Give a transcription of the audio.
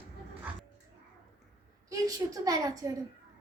İlk şutu ben atıyorum.